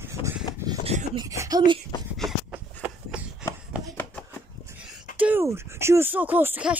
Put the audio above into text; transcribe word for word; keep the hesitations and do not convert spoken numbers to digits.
Help me. Help me. Dude, she was so close to catching.